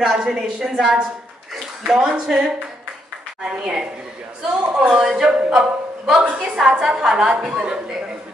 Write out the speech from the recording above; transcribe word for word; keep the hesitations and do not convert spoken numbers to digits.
Congratulations, आज launch है। कहानी है। सो, जब अब वक्त के साथ साथ हालात भी बदलते हैं।